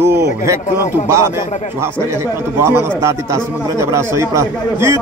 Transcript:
Do Recanto Bar, né? Churrascaria Recanto Bar lá na cidade de Itacima. Um grande abraço aí pra